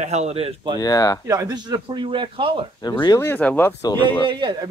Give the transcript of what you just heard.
The hell it is, but you know, and this is a pretty rare color. It really is. I love silver blue. Yeah.